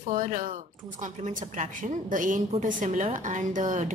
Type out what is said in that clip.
For 2's complement subtraction, the A input is similar and the